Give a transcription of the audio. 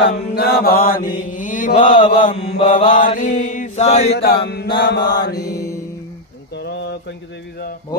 नमामि भवं भवानी सहितं नमामि. ओंकारा कंकी देवीचा.